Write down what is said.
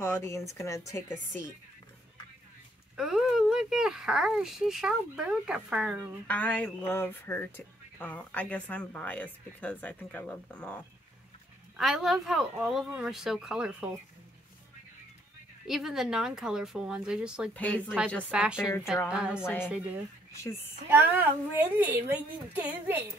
Claudine's gonna take a seat. Ooh, look at her. She's so beautiful. I love her too. Oh, I guess I'm biased because I think I love them all. I love how all of them are so colorful. Even the non-colorful ones. I just like the type of fashion sense they do. She's Oh, really? What are you doing?